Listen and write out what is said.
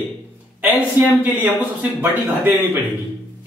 LCM के लिए हमको सबसे बड़ी घातें लेनी पड़ेगी।